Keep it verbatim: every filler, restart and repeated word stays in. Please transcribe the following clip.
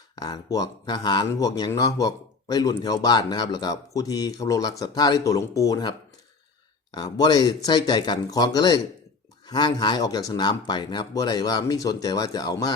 อ่าพวกทหารพวกหยังเนาะพวกวัยรุ่นแถวบ้านนะครับ แล้วก็ผู้ที่เคารพรักศรัทธาในตัวหลวงปู่นะครับ อ่าบ่ได้ใส่ใจกันของก็เลย ห่างหายออกจากสนามไปนะครับบ่ได้ว่ามีสนใจว่าจะเอามา